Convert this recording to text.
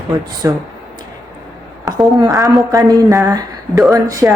So, akong amo kanina, doon siya.